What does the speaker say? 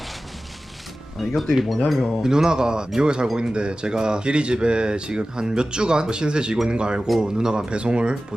아, 이것들이 뭐냐면 이 누나가 뉴욕에 살고 있는데 제가 길이 집에 지금 한 몇 주간 신세 지고 있는 거 알고 누나가 배송을.